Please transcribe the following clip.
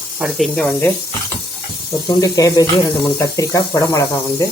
அடுத்து இங்கே வந்து ஒரு துண்டு கேபேஜு, 2-3 கத்திரிக்காய், குடமிளகா வந்து.